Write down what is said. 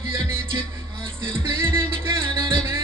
And eating, I'm still bleeding because of the.